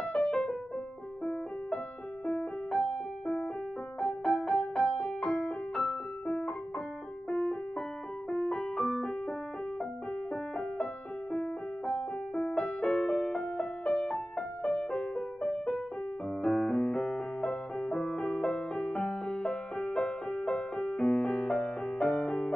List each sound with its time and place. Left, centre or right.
0.0 s music: centre
4.0 s music: centre
5.3 s keyboard: centre
7.2 s music: centre
10.3 s music: centre
16.4 s piano: centre
20.4 s music: centre